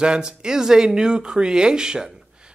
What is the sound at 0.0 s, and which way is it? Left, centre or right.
Speech, right.